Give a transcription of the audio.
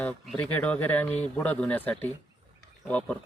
Brigade वगैरे आम्ही बुडा धुण्यासाठी वापरतो.